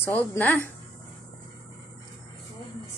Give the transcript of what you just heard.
Solved na.